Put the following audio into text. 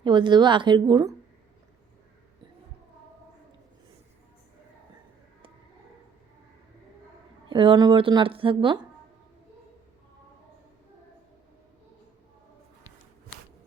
এবার দিয়ে দেবো আখের গুড়। এবার অনবরত নাড়তে থাকবো।